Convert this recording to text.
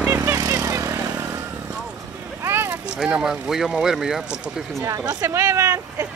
Ahí nada más, voy a moverme ya por foto y filmo. Ya, no se muevan.